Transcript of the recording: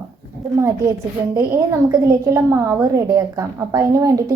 ഇത് മാറ്റി വെച്ചിട്ടുണ്ട്. ഇനി നമുക്കിതിലേക്കുള്ള മാവ് റെഡിയാക്കാം. അപ്പോൾ അതിന് വേണ്ടിയിട്ട്